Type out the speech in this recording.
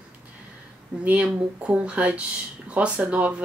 Nemo, Conrad, Roça Nova.